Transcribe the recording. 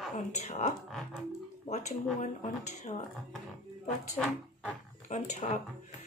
On top, bottom one on top, bottom on top.